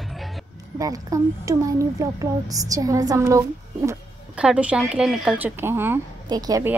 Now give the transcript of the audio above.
Welcome to my new vlog clouds channel. हम लोग खाटू श्याम के लिए निकल चुके हैं। देखिए अभी।